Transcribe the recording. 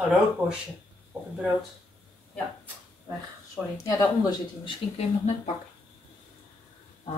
Een roodborstje op het brood. Ja, weg. Sorry. Ja, daaronder zit hij. Misschien kun je hem nog net pakken.